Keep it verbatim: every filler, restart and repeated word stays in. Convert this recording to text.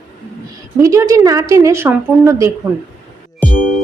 ভিডিওটি না টেনে সম্পূর্ণ দেখুন।